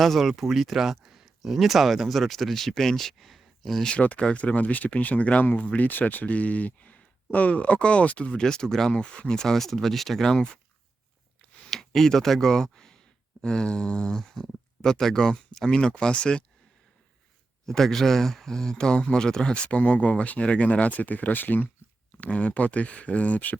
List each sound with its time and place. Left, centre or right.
0.0 s speech: centre
3.8 s speech: left; by 10.4 s centre
11.7 s speech: centre
17.7 s speech: centre; by 21.7 s left
22.2 s speech: left